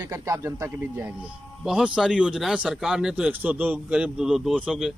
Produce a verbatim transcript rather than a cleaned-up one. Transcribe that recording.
लेकर के आप जनता के बीच जाएंगे? बहुत सारी योजनाएं सरकार ने तो एक सौ दो करीब दो सौ के।